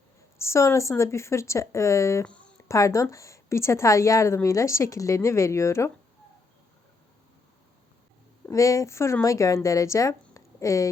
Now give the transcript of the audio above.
Sonrasında bir fırça, pardon, bir çatal yardımıyla şekillerini veriyorum. Ve fırıma göndereceğim.